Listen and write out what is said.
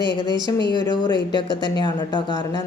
ഏകദേശം ഈ ഒരു റേറ്റൊക്കെ തന്നെയാണ് കേട്ടോ കാറിന്.